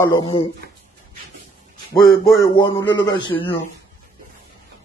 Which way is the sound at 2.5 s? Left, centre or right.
Centre.